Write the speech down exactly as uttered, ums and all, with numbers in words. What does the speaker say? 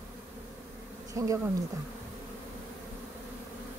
생겨갑니다.